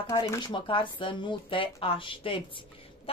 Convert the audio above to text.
Care nici măcar să nu te aștepți.